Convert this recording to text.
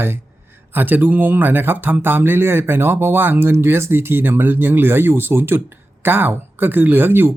อาจจะดูงงหน่อยนะครับทำตามเรื่อยๆไปเนาะเพราะว่าเงิน USDT เนี่ยมันยังเหลืออยู่ 0.9 ก็คือเหลืออยู่